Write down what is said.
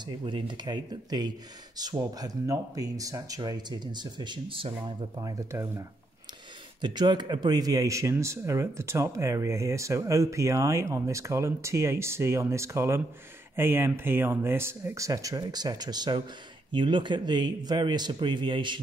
It would indicate that the swab had not been saturated in sufficient saliva by the donor. The drug abbreviations are at the top area here, so OPI on this column, THC on this column, AMP on this, etc., etc. So you look at the various abbreviations.